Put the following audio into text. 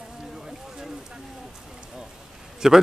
C'est pas.